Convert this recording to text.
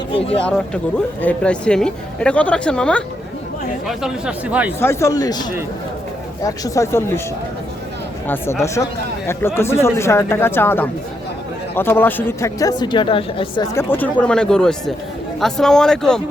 এই যে আরো একটা গরু, এই প্রায় সেমই। এটা কত রাখছেন মামা? 46 আসছি ভাই। 46, 146। আচ্ছা দর্শক, 1,46,000 টাকা চা দাম, কথা বলার সুযোগ থাকছে। সিটি হাটে আসছে আজকে প্রচুর পরিমাণে গরু আসছে। আসসালামু আলাইকুম।